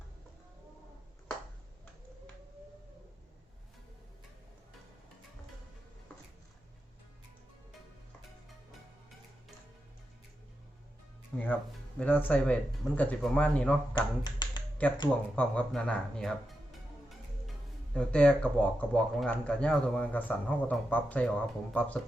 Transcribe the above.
นี่ครับ เวลาใส่ไว้มันก็จะประมาณนี้เนาะกันแก๊สร่วงพร้อมครับหนาๆนี่ครับ แล้วแต่กระบอกกระบอกบางอันก็ยาวบางอันก็สั้นเราก็ต้องปรับใส่ออกครับผมปรับส